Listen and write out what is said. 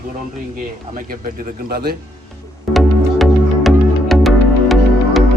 வீடொன்று இங்கே அமைக்கப்பட்டிருக்கின்றது.